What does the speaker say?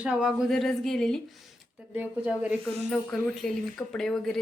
शाहू अगोदरच गेलेली, तर देवपूजा वगैरे करून लवकर उठलेली मी, कपडे वगैरे.